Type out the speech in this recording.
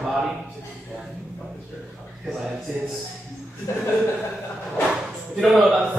Body. Because I have tits. If you don't know about the